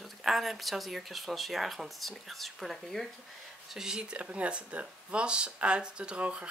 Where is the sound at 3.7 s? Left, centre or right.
Centre.